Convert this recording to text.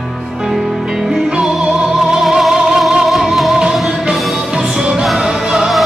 No.